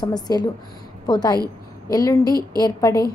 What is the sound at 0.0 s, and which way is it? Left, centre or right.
A woman's voice, centre.